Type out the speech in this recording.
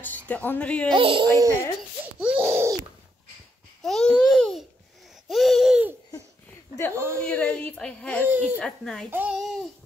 The only relief I have. The only relief I have is at night.